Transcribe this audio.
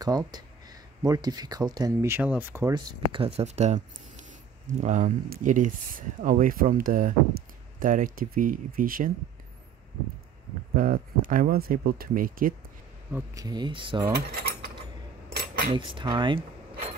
More difficult than Mishal, of course, because of the it is away from the direct vision, but I was able to make it. Okay, so next time.